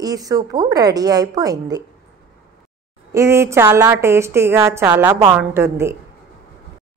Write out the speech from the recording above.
ఈ సూపు రెడీ అయిపోయింది. ఇది చాలా టేస్టీగా చాలా బాగుంటుంది.